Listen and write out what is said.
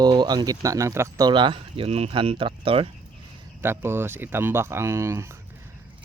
Ang gitna ng traktor, yung hand tractor. Tapos itambak ang